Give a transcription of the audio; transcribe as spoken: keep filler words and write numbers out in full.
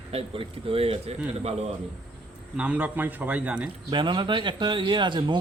পরীক্ষিত হয়ে গেছে, এটা ভালো। আমি নাম রকমাই সবাই জানে। ব্যানানাটায় একটা ইয়ে আছে, নো।